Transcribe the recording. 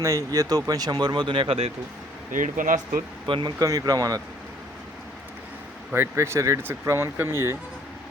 नाही, येतो पण 100मधून एखादा येतो. रेड पण असतो, पण मग कमी प्रमाणात. व्हाईटपेक्षा रेडचं प्रमाण कमी आहे.